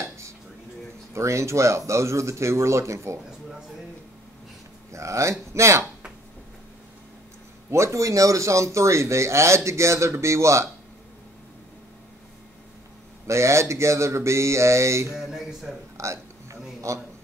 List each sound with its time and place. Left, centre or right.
1.1 s speech: right
4.9 s speech: right
7.7 s speech: right
13.3 s speech: right
15.1 s speech: centre
16.0 s speech: right